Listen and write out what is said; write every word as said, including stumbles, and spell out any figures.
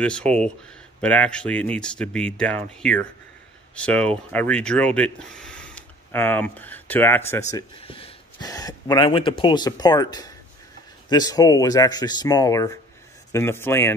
This hole, but actually it needs to be down here. So I re-drilled it um, to access it. When I went to pull this apart, this hole was actually smaller than the flange.